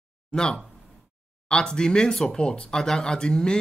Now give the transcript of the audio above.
Now, at the main support, at the